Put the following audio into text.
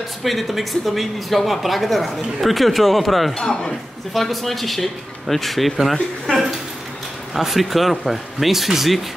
Te surpreender também que você também me joga uma praga danada. Por que eu te jogo uma praga? Ah, mano, você fala que eu sou anti-shape. Anti-shape, né? Africano, pai. Men's Physique.